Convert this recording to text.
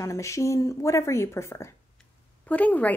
On a machine, whatever you prefer. Putting right